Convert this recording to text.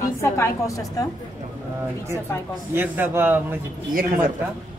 बीजचा काय कॉस्ट असतं? बीजचं काय कॉस्ट? एक डबा म्हणजे 1000 किंमत का?